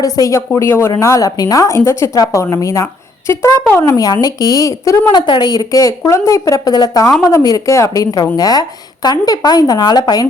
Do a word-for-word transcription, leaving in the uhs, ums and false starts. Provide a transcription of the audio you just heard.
செய்யக்கூடிய ஒரு நாள் அப்படின்னா இந்த சித்ரா பௌர்ணமி தான். சித்ரா பௌர்ணமி அன்னைக்கு திருமண தடை இருக்கு, குழந்தை பிறப்பதில் தாமதம் இருக்கு அப்படின்றவங்க கண்டிப்பாக இந்த நாளை பயன்.